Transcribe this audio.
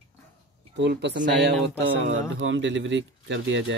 फूल पसंद आया हो तो होम डिलीवरी कर दिया जाए।